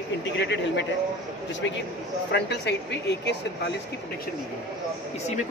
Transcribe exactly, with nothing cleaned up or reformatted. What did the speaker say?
Integrated helmet है जिसमें कि फ्रंटल साइड पे ए के सैंतालीस की प्रोटेक्शन दी गई है। इसी में।